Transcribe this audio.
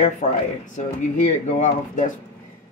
Air fryer. So if you hear it go off, that's